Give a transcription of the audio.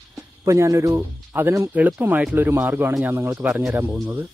ഇപ്പോൾ ഞാനൊരു അതിനും എളുപ്പമായിട്ടുള്ളൊരു മാർഗ്ഗമാണ് ഞാൻ നിങ്ങൾക്ക് പറഞ്ഞുതരാൻ പോകുന്നത്.